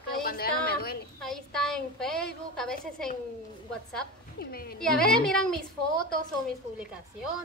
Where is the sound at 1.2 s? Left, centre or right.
Centre.